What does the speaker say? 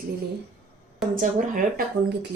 घेतलेली, चमचाभर हळद टाकून घेतली.